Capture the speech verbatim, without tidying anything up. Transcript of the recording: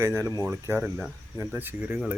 കഴിഞ്ഞാൽ മുളയ്ക്കാറില്ല. ഇങ്ങനത്തെ ശിഖരങ്ങൾ.